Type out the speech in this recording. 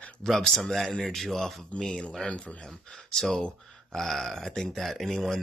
rub some of that energy off of me and learn from him. So I think that anyone